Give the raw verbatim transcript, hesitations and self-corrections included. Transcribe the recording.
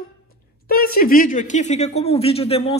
Então esse vídeo aqui fica como um vídeo demonstrativo.